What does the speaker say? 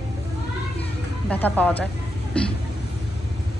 ব্যথা পাওয়া যায়।